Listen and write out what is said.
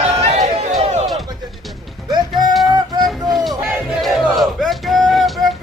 ಬೇಕೇ ಬೇಕು, ಬೇಕೇ ಬೇಕು.